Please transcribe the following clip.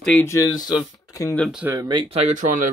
Stages of Kingdom to make Tigatron a